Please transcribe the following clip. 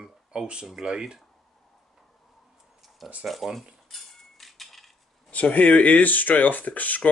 Olsen blade. That's that one. So here it is, straight off the